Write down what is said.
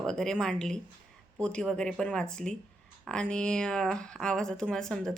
वगैरे मांडली, पोथी वगैरे पण वाचली आणि आवाज तुम्हाला समजत.